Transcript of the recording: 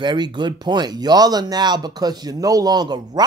Very good point. Y'all are now, because you're no longer